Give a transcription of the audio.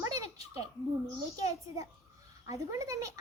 രക്ഷയ്ക്കായി ഭൂമിയിലേക്ക് അയച്ചത്. അതുകൊണ്ട് തന്നെ.